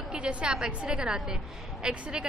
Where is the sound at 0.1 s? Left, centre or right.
Right.